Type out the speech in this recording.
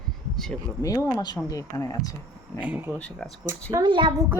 সেগুলো। মেয়েও আমার সঙ্গে এখানে আছে, মানে আমি বসে কাজ করছি। আমি লাবুকে।